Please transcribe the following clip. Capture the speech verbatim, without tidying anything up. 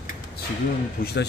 지금 보시다시피.